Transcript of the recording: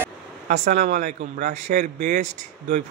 আসসালামু আলাইকুম। রাজশাহীর বেস্ট দই।